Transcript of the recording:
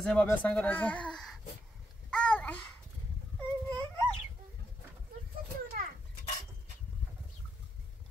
بیا سنگ.